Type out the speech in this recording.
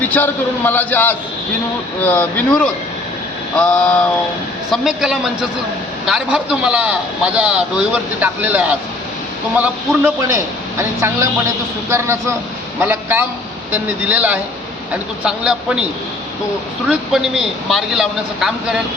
विचार करून मला जे आज बिनविरोध सम्यक कला मंचाचं कारभार तो मला माझ्या डोईवरती टाकलेला आहे आज, तो मला पूर्णपणे आणि चांगल्यापणे तो स्वीकारण्याचं मला काम त्यांनी दिलेलं आहे आणि तो चांगल्यापणे तो सुरळीतपणे मी मार्गी लावण्याचं काम करेल.